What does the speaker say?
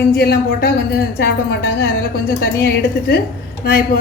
இஞ்சியெல்லாம் போட்டால் கொஞ்சம் சாப்பிட மாட்டாங்க. அதனால் கொஞ்சம் தனியாக எடுத்துகிட்டு நான் இப்போ.